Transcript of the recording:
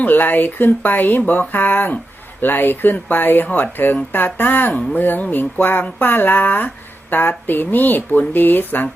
ไหลขึ้นไปบ่ค้าง ไหลขึ้นไปฮอดเถิงต้าต้าง เมืองหมิงกว้างปาลา ตัดตี้นี้ปูนดีสัง